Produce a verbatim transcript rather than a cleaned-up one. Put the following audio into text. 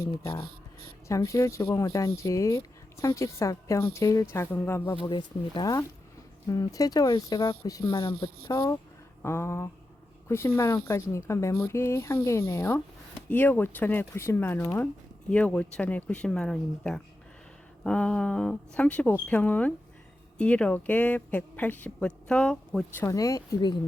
입니다. 잠실 주공 오 단지 삼십사 평 제일 작은 거 한번 보겠습니다. 음, 최저 월세가 구십만 원부터 어, 구십만 원까지니까 매물이 한 개이네요. 이억 오천에 구십만 원, 이억 오천에 구십만 원입니다. 어, 삼십오 평은 일억에 백팔십부터 오천에 이백입니다.